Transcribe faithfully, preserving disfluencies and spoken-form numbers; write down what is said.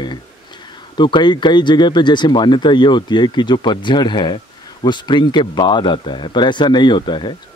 तो कई कई जगह पे जैसे मान्यता ये होती है कि जो पतझड़ है वो स्प्रिंग के बाद आता है, पर ऐसा नहीं होता है।